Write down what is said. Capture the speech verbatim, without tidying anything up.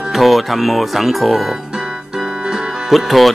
โธธัมโมสังโฆ พุทโธ